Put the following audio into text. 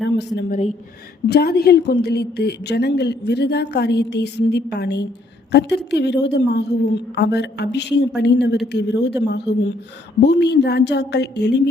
வசனம் வரை. ஜாதிகள் கொந்தளித்து ஜனங்கள் விருதா காரியத்தை சிந்திப்பானேன்? கர்த்தருக்கு விரோதமாகவும் அவர் அபிஷேகம் பண்ணினவருக்கு விரோதமாகவும் பூமியின் ராஜாக்கள் எழும்பி.